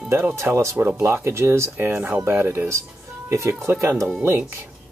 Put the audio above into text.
That'll tell us where the blockage is and how bad it is. If you click on the link,